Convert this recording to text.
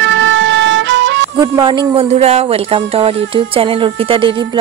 Good morning বন্ধুরা, welcome to our YouTube channel Arpita daily.